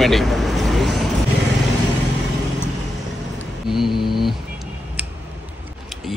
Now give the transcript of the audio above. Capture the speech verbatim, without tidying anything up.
വേണ്ടി. ഉം.